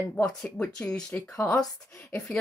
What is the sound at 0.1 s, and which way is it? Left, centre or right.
Speech, centre.